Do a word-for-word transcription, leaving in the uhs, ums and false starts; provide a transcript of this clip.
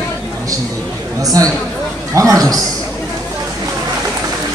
楽しんでいってください。ガマルジョス。